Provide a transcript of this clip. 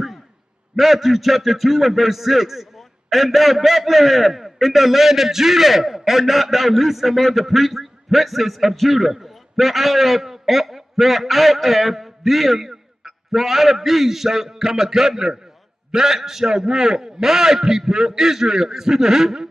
Matthew chapter 2 and verse 6. And thou Bethlehem, in the land of Judah, art not thou least among the princes of Judah. For out of thee shall come a governor that shall rule my people Israel. His people who?